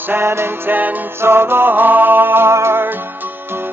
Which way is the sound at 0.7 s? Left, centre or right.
Right.